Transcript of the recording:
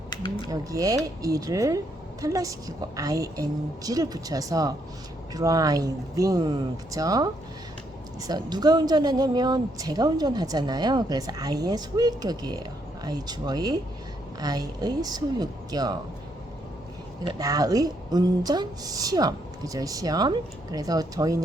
여기에 e를 탈락시키고 ing를 붙여서 driving, 그죠? 그래서 누가 운전하냐면 제가 운전하잖아요. 그래서 I의 소유격이에요. I 주어의 I의 소유격. 그래서 나의 운전 시험, 그죠? 시험. 그래서 저희는.